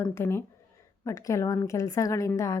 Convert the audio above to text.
ಅಂತೀನಿ. ಬಟ್ ಕೆಲವೊಂದು ಕೆಲಸಗಳಿಂದ.